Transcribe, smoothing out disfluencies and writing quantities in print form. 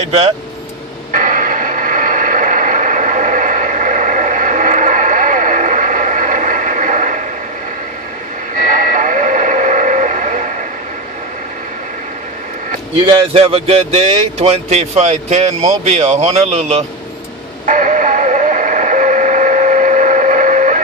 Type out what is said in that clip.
Back. You guys have a good day. 2510 Mobile, Honolulu.